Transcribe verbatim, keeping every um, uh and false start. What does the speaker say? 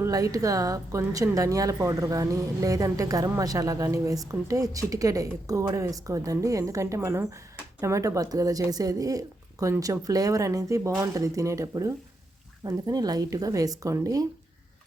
లైట్గా కొంచెం ధనియాల పౌడర్ కానీ లేదంటే గరం మసాలా కానీ వేసుకుంటే చిటికెడే, ఎక్కువ కూడా వేసుకోవద్దండి. ఎందుకంటే మనం టమాటో బాత్ కదా చేసేది, కొంచెం ఫ్లేవర్ అనేది బాగుంటుంది తినేటప్పుడు, అందుకని లైట్గా వేసుకోండి.